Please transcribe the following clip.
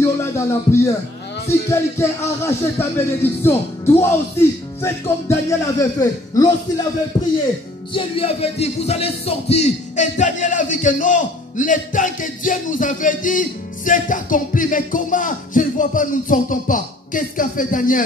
Violent dans la prière. Si quelqu'un arrache ta bénédiction, toi aussi, fais comme Daniel avait fait. Lorsqu'il avait prié, Dieu lui avait dit, vous allez sortir. Et Daniel a vu que non, le temps que Dieu nous avait dit, c'est accompli. Mais comment? Je ne vois pas, nous ne sortons pas. Qu'est-ce qu'a fait Daniel?